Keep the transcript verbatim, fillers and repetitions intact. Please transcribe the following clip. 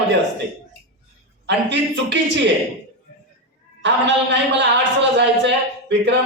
असते आणि ती चुकीची आहे. हा म्हणाला, नाही, मला आर्ट्सला जायचंय. विक्रम.